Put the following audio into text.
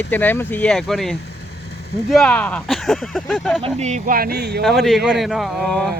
จังไดมันสิแย่กว่านี้ ย่า มันดีกว่านี่อยู่ มันดีกว่านี้เนาะอ๋อ